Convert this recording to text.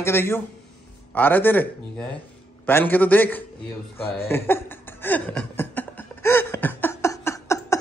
के देखियो, आ रहे तेरे? ठीक है, पहन के तो देख। ये उसका है।